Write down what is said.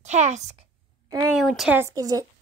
Task. Alright, what task is it?